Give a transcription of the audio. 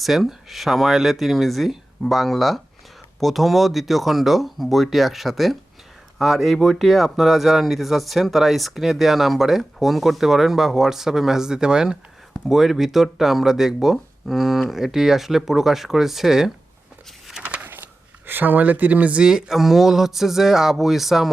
শামায়েলে তিরমিজি বাংলা প্রথম ও দ্বিতীয় খণ্ড বইটি একসাথে। আর এই বইটি আপনারা যারা নিতে চাচ্ছেন তারা স্ক্রিনে দেওয়া নাম্বারে ফোন করতে পারেন বা হোয়াটসঅ্যাপে মেসেজ দিতে পারেন। বইয়ের ভিতরটা আমরা দেখব। এটি আসলে প্রকাশ করেছে শামায়েলে তিরমিজি, মূল হচ্ছে যে আবু ইসা।